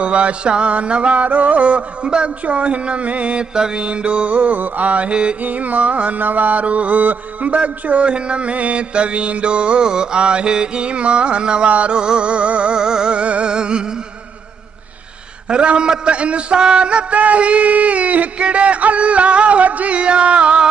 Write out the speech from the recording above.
آ شان وارو، بخشو هن ۾ ته ويندو آهي ايمان وارو، بخشو هن ۾ ته ويندو آهي ايمان وارو۔ رحمت انسان تي هي هڪڙي الله جي آ۔